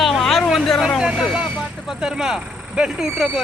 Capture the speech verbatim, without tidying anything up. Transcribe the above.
ஆறு வந்து இறங்குறான். பாட்டு பத்தாயிரமா பெல்ட் விட்டுற.